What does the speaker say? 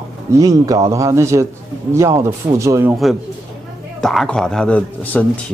你硬搞的话，那些药的副作用会打垮他的身体。